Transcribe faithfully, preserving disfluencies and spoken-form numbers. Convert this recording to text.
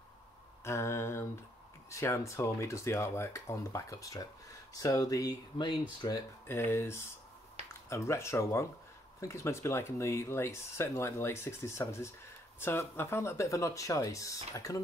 And Sian Tormey does the artwork on the backup strip. So the main strip is a retro one. I think it's meant to be like in the late, set in like the late sixties, seventies. So I found that a bit of an odd choice. I can